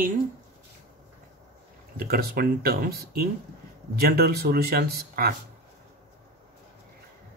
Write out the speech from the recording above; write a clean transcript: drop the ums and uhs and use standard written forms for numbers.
In the corresponding terms in general solutions are.